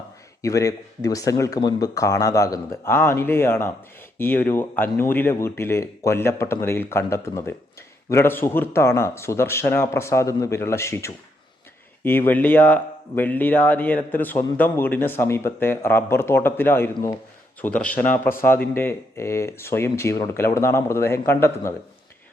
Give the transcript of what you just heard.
ഇവരെ ദിവസങ്ങൾക്ക് മുൻപ് കാണാതാകുന്നത്. ആ അനിലയാണ് ഈ ഒരു അന്നൂരിലെ വീട്ടിൽ കൊല്ലപ്പെട്ട നിലയിൽ കണ്ടെത്തുന്നത്. ഇവരുടെ സുഹൃത്താണ് സുദർശന പ്രസാദ് എന്നു പേരുള്ള ഷിജു. ഈ വെള്ളിരാനിയത്തിന് സ്വന്തം വീടിന് സമീപത്തെ റബ്ബർ തോട്ടത്തിലായിരുന്നു സുദർശന പ്രസാദിന്റെ സ്വയം ജീവനൊടുക്കൽ. അവിടെ നിന്നാണ് ആ മൃതദേഹം കണ്ടെത്തുന്നത്.